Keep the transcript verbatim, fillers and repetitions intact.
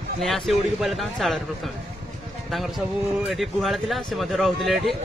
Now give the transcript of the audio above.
ନିଆଁ ଆସି ଉଡ଼ିକି ପଡ଼ିଲା ତାଙ୍କ ଚାଳରେ। ପ୍ରଥମେ ତାଙ୍କର ସବୁ ଏଠି ଗୁହାଳ ଥିଲା, ସେ ମଧ୍ୟ ରହୁଥିଲେ ଏଠି।